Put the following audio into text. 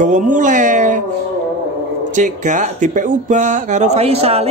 Mulih. Cek gak dipek ubah karo Faisal.